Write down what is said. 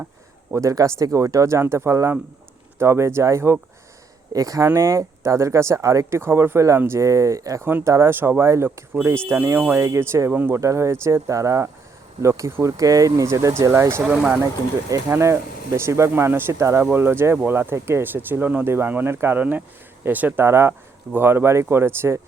ওদের কাছ থেকে ওইটাও জানতে পারলাম। তবে যাই হোক, এখানে তাদের কাছে আরেকটি খবর পেলাম যে এখন তারা সবাই লক্ষ্মীপুরে স্থানীয় হয়ে গেছে এবং ভোটার হয়েছে। তারা লক্ষ্মীপুরকে নিজেদের জেলা হিসেবে মানে, কিন্তু এখানে বেশিরভাগ মানুষই তারা বলল যে ভোলা থেকে এসেছিল নদী ভাঙনের কারণে এসে তারা ঘর বাড়ি করেছে।